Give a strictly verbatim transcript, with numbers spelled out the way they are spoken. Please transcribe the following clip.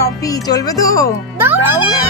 Trophy চলবে তো?